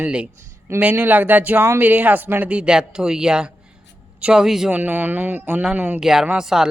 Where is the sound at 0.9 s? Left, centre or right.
Right.